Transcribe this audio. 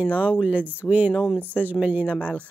ولات زوينة ومنسجمه لينا مع.